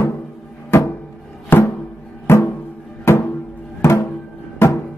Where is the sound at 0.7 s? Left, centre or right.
Left.